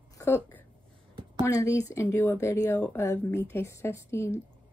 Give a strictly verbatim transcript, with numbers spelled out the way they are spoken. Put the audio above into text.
Cook one of these and do a video of me taste testing.